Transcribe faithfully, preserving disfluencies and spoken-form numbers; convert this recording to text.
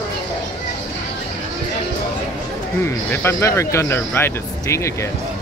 Hmm, if I'm ever gonna ride this thing again.